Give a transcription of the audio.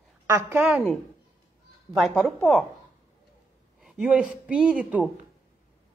A carne vai para o pó. E o espírito